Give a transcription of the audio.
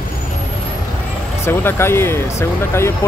Segunda calle.